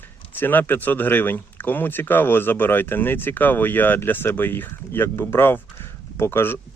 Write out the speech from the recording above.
Ціна 500 гривень. Кому цікаво, забирайте. Не цікаво, я для себе їх якби брав, покажу.